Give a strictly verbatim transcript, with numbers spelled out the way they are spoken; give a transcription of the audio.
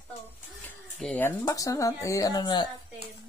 Okay, unbox na natin. Eh, ano na. Natin.